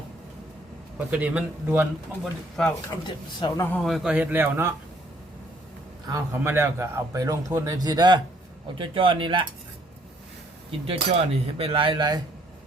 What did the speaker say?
เพราะตัวนี้มันด่วนมันบ่ฟ้าวเอาเสาเนาะเฮาก็เฮ็ดแล้วเนาะ เอาเขามาแล้วก็เอาไปลงทุนในซีเด้อเอาจ้อๆนี่ละ กินจ้อๆนี่ให้ไปหลายๆ